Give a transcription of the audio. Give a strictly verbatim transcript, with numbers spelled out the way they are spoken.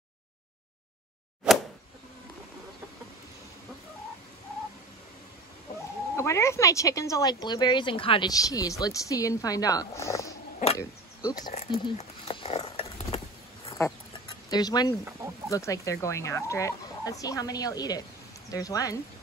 I wonder if my chickens will like blueberries and cottage cheese. Let's see and find out. Oops. There's one, looks like they're going after it. Let's see how many will eat it. There's one.